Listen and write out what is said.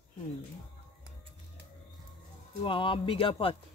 You want one bigger pot.